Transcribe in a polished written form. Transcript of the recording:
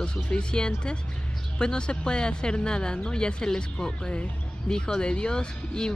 Suficientes, pues no se puede hacer nada, ¿no? Ya se les dijo de Dios y